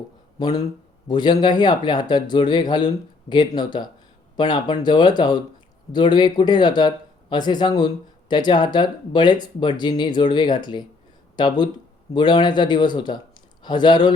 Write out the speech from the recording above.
म्हणून भुजंगाही आपल्या हातात जोडवे घालून घेत नव्हता. पण आपण जवळच आहोत, जोडवे कुठे जातात असे सांगून त्याच्या हातात बळेच भटजींनी जोडवे घातले. ताबूत बुडवण्याचा दिवस होता. हजारो.